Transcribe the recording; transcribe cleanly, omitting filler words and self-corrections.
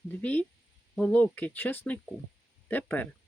Дві головки чеснику. Тепер.